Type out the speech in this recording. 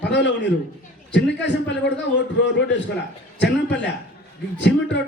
పదవిలో ఉన్నారు. చిన్న కేశంపల్లి కూడా రోడ్డు వేసుకోలే. Chennampalle cement road.